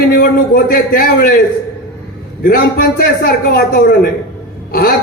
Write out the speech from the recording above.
निवडणूक होते त्यावेळेस ग्रामपंचायत सारखं वातावरण आहे. आज.